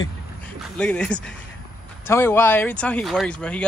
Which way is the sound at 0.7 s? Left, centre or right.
Centre.